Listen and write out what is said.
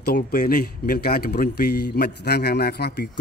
ទល់ពេលនេះមានការជំរុញពីមជ្ឈដ្ឋានខាងណាខ្លះពី?